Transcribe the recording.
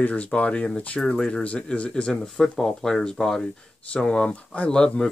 Body and the cheerleader is in the football player's body. So I love movies.